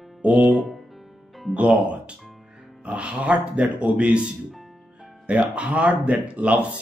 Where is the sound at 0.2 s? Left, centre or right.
Right.